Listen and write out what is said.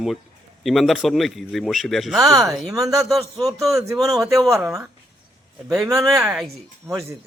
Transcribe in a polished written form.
ইমানদার চোর নাকি যে মসজিদে আসে? না, ইমানদার তো চোর তো জীবনে হতেও পারে না, বেইমানে আইছি মসজিদে।